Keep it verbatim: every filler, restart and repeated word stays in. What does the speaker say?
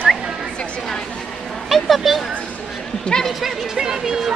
Hi, puppy. Trevi, Trevi, Trevi.